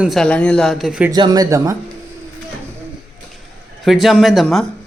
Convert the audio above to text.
చల్లనీళ్ళు తాగితే fridge అమ్మేద్దామా? Fridge అమ్మేద్దామా?